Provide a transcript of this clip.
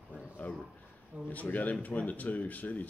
Over. And so we got in between the two cities.